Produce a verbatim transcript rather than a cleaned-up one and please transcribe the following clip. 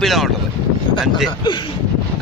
ఇలా ఉంటుంది అంతే.